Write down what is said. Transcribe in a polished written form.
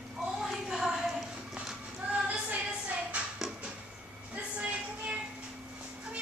Oh my god. No, no, this way, this way. This way, come here. Come here.